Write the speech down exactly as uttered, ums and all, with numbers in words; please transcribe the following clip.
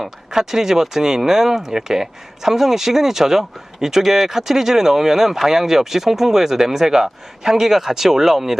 카트리지 버튼이 있는 이렇게 삼성의 시그니처죠. 이쪽에 카트리지를 넣으면은 방향제 없이 송풍구에서 냄새가, 향기가 같이 올라옵니다.